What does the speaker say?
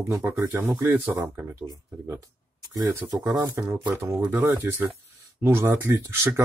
Покрытием, но клеится рамками тоже, ребят. Клеится только рамками, вот поэтому выбирайте, если нужно отлить шикарно.